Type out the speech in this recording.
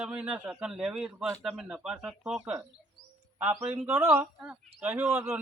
તમે એના શકન લેવી તો બસ તમે નપાસ તો કે આપણે એમ કરો, કશું વાંધો.